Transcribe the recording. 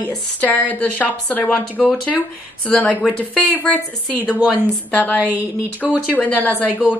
Star the shops that I want to go to. So then I go into favorites, see the ones that I need to go to, and then as I go